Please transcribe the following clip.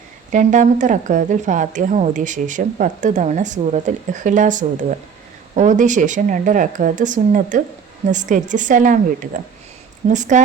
രണ്ടാമത്തെ റക്അത്തിൽ ഫാത്തിഹ ഓതിയ ശേഷം 10 തവണ സൂറത്തുൽ ഇഖ്ലാസ് ഓതുക. ഓതിയ ശേഷം 2 റക്അത്ത് സുന്നത്ത് നിസ്കരിച്ച് സലാം വീട്ടുക. നിസ്കാര.